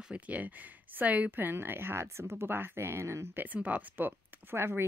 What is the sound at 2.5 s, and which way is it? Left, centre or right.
Speech, right.